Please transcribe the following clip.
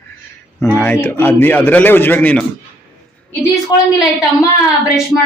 ಆಯ್ತು, ಅದರಲ್ಲೇ ಉಜ್ಬೇಕು ನೀನು. ಇದು ಇಸ್ಕೊಳಂಗಿಲ್ಲ ಆಯ್ತಮ್ಮ ಬ್ರಷ್.